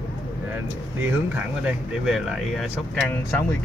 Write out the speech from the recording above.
Đi hướng thẳng qua đây để về lại Sóc Trăng 60.